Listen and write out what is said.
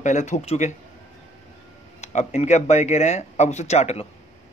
पहले थूक चुके, अब इनके अब्बा ये कह रहे हैं अब उसे चाट लो।